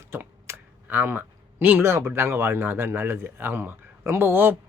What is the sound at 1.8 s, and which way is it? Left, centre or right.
Speech, right.